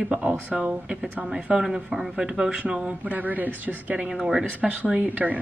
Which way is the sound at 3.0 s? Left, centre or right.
Right.